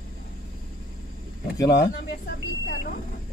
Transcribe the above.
Okay la. Na mesa bika, no?